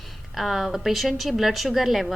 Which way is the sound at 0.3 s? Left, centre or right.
Centre.